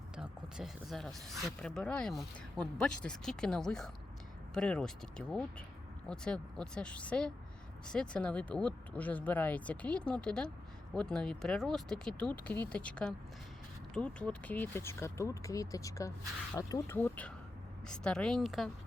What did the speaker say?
Так, оце зараз все прибираємо. От бачите, скільки нових приростиків. От, оце ж все це нові. От уже збирається квітнути, да? От нові приростики, тут квіточка, тут от квіточка, тут квіточка, а тут от старенька.